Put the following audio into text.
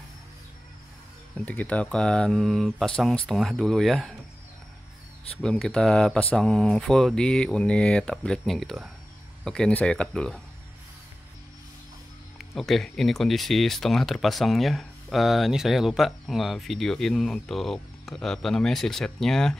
Nanti kita akan pasang setengah dulu ya, sebelum kita pasang full di unit upgrade-nya gitu. Oke, ini saya cut dulu. Oke, ini kondisi setengah terpasangnya. Ini saya lupa nge-videoin untuk apa namanya setnya.